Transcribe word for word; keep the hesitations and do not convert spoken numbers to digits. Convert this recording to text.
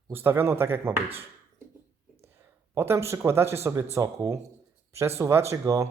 Ustawioną tak, jak ma być. Potem przykładacie sobie cokół, przesuwacie go.